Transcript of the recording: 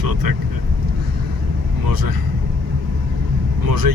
Що таке? Може.